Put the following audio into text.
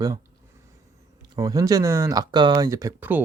현재는 아까 이제 100%